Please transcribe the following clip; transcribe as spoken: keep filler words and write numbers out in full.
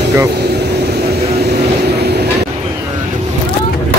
Go.